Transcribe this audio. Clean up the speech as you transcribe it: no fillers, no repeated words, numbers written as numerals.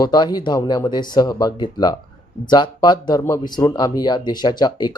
स्वतःही धावण्यामध्ये सहभाग घेतला. जातपात धर्म विसरून आम्ही या देशाच्या एका.